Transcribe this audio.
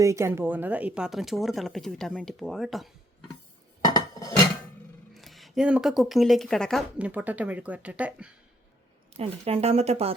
ഉപയോഗിക്കാൻ പോകുന്നത്. ഈ പാത്രം ചോറ് തിളപ്പിച്ച് ഊറ്റാൻ വേണ്ടി പോവാം കേട്ടോ. ഇനി നമുക്ക് കുക്കിങ്ങിലേക്ക് കിടക്കാം. ഇനി പൊട്ടറ്റോ മെഴുക്ക് വരട്ടെ. രണ്ടാമത്തെ പാത്രം.